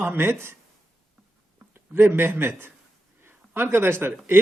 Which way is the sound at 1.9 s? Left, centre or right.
Right.